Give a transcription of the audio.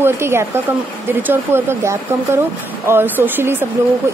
Rich और poor का gap कम करो और सोशली सब लोगों को।